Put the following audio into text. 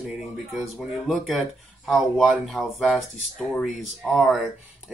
Because when you look at how wide and how vast these stories are,